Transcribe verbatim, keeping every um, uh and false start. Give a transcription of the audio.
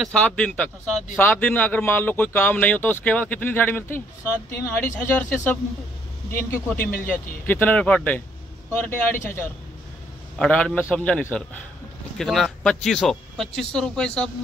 सात दिन तक। सात दिन। सात दिन अगर मान लो कोई काम नहीं होता, उसके बाद कितनी दिहाड़ी मिलती? सात दिन अढ़ाई हजार से सब दिन की कोटी मिल जाती है। कितने रुपए per day? Per day अढ़ाई हजार। अढ़ाई, मैं समझा नहीं सर, कितना? पच्चीस सौ। पच्चीस सौ रुपये सब।